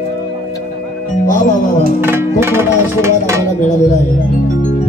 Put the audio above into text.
वा वा वा वा, खूप मोठा आशीर्वाद आम्हाला मिळालेला आहे.